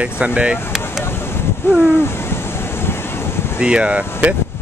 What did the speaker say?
Sunday, the 5th.